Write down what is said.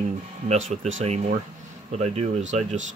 Mess with this anymore. What I do is I just